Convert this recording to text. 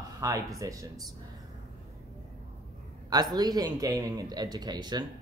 High positions. As leader in gaming and education,